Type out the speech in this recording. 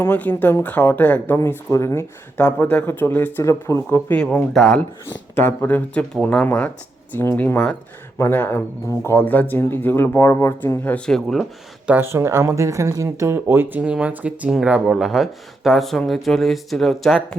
সময় কিন্তু আমি খাওয়াটা একদম মিস করিনি। তারপর দেখো চলে এসেছিলো ফুলকপি এবং ডাল, তারপরে হচ্ছে পোনা মাছ, চিংড়ি মাছ, মানে গলদা চিংড়ি, যেগুলো বড় বড় চিংড়ি হয় সেগুলো। তার সঙ্গে আমাদের এখানে কিন্তু ওই চিংড়ি মাছকে চিংড়া বলা হয়। তার সঙ্গে চলে এসেছিলো চাটনি।